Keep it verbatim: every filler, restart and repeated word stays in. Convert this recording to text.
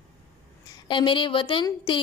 ऐ मेरे वतन, तेरी।